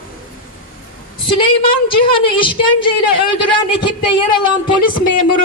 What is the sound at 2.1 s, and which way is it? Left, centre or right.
A woman's voice, centre.